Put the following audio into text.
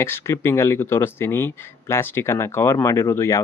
Next ಕ್ಲಿಪ್ಪಿಂಗಲ್ಲಿ ತೋರಿಸ್ತೀನಿ ಪ್ಲಾಸ್ಟಿಕ್ಕನ್ನು cover ಮಾಡಿರೋದು ಯಾವ.